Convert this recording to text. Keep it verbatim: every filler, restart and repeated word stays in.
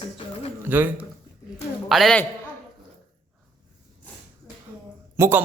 જોયું? અરે રે, હું.